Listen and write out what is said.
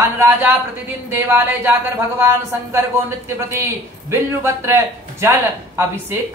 राजा प्रतिदिन देवालय जाकर भगवान शंकर को नित्य प्रति बिल्वपत्र जल अभिषेक।